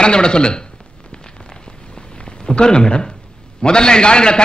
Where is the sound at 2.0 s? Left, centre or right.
Left.